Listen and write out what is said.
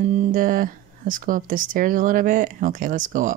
And let's go up the stairs a little bit. Okay, let's go up.